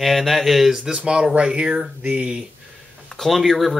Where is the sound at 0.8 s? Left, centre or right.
Centre.